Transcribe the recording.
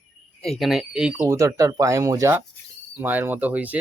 এইখানে এই কবুতরটার পায়ে মোজা মায়ের মতো হয়েছে।